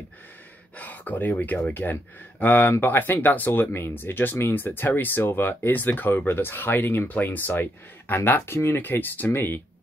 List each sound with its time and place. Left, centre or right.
0.7 s speech: left